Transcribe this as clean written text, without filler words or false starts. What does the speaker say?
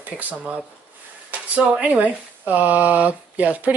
Pick some up. So anyway, yeah, it's pretty.